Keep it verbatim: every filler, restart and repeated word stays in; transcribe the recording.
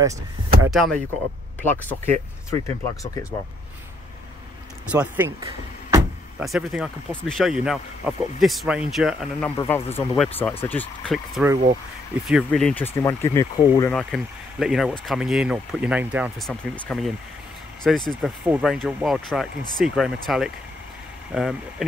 Best. Uh, down there you've got a plug socket, three pin plug socket as well. So I think that's everything I can possibly show you. Now, I've got this Ranger and a number of others on the website, so just click through, or if you're really interested in one, give me a call and I can let you know what's coming in, or put your name down for something that's coming in. So this is the Ford Ranger Wildtrak in sea grey metallic. Um, any